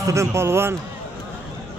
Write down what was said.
Polvon.